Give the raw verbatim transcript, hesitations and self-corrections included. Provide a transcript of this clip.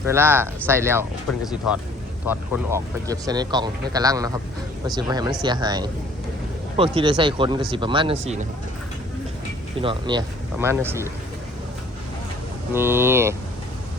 เวลาใส่แล้วเพิ่นก็สิถอดถอดขนออกไปเก็บใส่ในกล่องในกระลังนะครับเพื่อสิบ่ให้มันเสียหาย พวกที่ได้ใส่ขนก็สิประมาณจังซี่นะครับ พี่น้องเนี่ยประมาณจังซี่ นี่